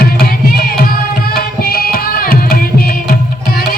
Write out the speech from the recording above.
நன்னே நானே நானே.